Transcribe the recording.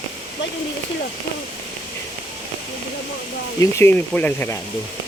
Bakit nandito sila? Hindi sila mga Yung swimming pool ang sarado.